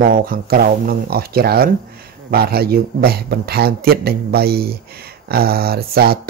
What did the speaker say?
ខាងក្រោមនឹងអស់ច្រើន បាទ ហើយយើងបេះបន្ថែមទៀតដើម្បីរក្សា។